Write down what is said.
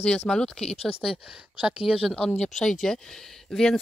Jest malutki i przez te krzaki jeżyn on nie przejdzie, więc